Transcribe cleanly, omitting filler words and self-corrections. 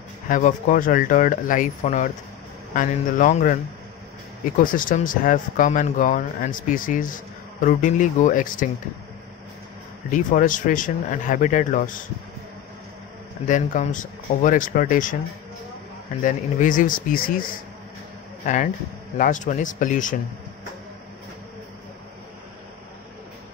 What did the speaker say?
have of course altered life on Earth, and in the long run, ecosystems have come and gone and species routinely go extinct. Deforestation and habitat loss. Then comes overexploitation, and then invasive species, and last one is pollution.